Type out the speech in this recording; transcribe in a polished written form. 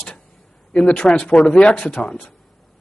In the transport of the excitons.